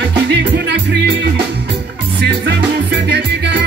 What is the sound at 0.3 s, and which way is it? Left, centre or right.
Music, right.